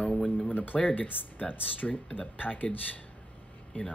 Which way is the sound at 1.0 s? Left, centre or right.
Left.